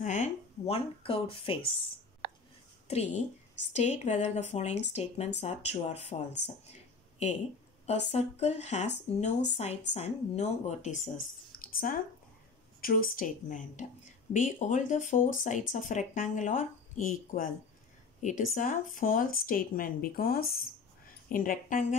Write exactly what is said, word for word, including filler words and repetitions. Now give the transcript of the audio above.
And one curved face. three. State whether the following statements are true or false. A. A circle has no sides and no vertices. It's a true statement. B. All the four sides of a rectangle are equal. It is a false statement because in rectangle